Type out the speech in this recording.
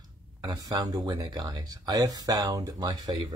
And I found a winner, guys. I have found my favourite.